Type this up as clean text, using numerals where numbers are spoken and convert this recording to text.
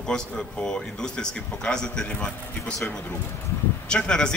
po industrijskim pokazateljima i po svemu drugom. Čak na razini